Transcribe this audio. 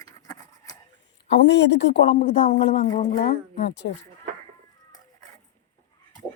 அவங்க எதுக்கு குழம்புக்கு தான் அவங்களும் வாங்குவாங்களா? ஆ சரி.